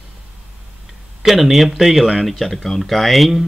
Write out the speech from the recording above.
គណនាផ្ទៃក្រឡានៃចតុកោណកែង។